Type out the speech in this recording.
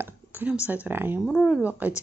كلهم مسيطرين عليها. مرور الوقت.